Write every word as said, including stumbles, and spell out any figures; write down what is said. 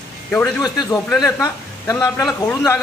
एवढे दिवस ते झोपलेले आहेत ना, त्यांना आपल्याला खवळून जागा.